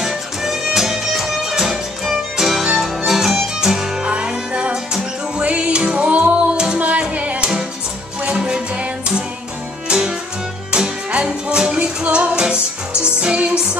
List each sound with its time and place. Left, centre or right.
0.0 s music: centre; by 6.3 s right
6.5 s music: right
6.8 s music: right
8.2 s music: right
12.0 s music: right